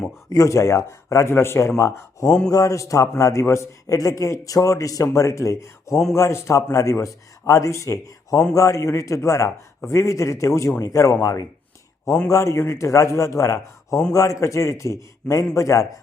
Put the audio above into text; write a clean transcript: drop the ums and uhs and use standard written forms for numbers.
યોજાયા. રાજુલા શહેરમાં હોમગાર્ડ સ્થાપના દિવસ એટલે કે 6 ડિસેમ્બર એટલે હોમગાર્ડ સ્થાપના દિવસ. આ દિવસે home guard unit દ્વારા વિવિધ રીતે ઉજવણી કરવામાં આવી. Home guard unit Rajula દ્વારા હોમગાર્ડ કચેરીથી મેઇન બજાર.